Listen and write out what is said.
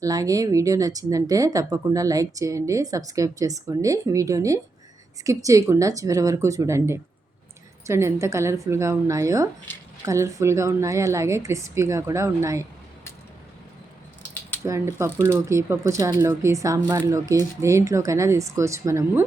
అలాగే వీడియో నచ్చిందంటే తప్పకుండా లైక్ చేయండి, సబ్స్క్రైబ్ చేసుకోండి. వీడియోని స్కిప్ చేయకుండా చివరి వరకు చూడండి. చూడండి ఎంత కలర్ఫుల్గా ఉన్నాయో, కలర్ఫుల్గా ఉన్నాయి, అలాగే క్రిస్పీగా కూడా ఉన్నాయి. చూడండి, పప్పులోకి, పప్పుచారులోకి, సాంబార్లోకి, దేంట్లోకైనా తీసుకోవచ్చు మనము.